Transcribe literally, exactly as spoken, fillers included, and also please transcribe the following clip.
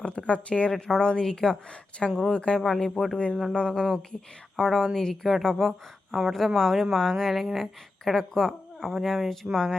പുറത്ത് ചെയറിട്ട് അവിടെ വന്നിരിക്കുക. ശങ്കുറുക്കായി പള്ളിയിൽ പോയിട്ട് വരുന്നുണ്ടോ എന്നൊക്കെ നോക്കി അവിടെ വന്നിരിക്കുക കേട്ടോ. അപ്പോൾ അവിടുത്തെ മാവിൽ മാങ്ങ ഇങ്ങനെ കിടക്കുക. അപ്പോൾ ഞാൻ വിചാരിച്ചു മാങ്ങ.